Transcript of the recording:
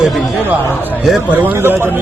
हे परवानगी आहे.